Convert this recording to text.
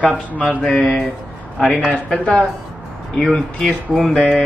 Cups más de harina de espelta y un teaspoon de